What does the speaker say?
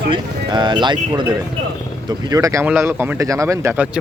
Like করে দেবেন। তো ভিডিওটা কেমন লাগলো কমেন্টে জানাবেন। দেখা হচ্ছে।